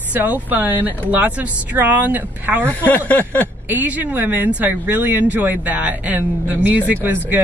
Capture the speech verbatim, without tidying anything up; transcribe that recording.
So fun, lots of strong, powerful Asian women, so I really enjoyed that, and the music was good.